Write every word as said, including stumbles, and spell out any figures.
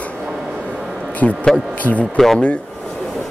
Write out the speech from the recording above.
qui, qui vous permet.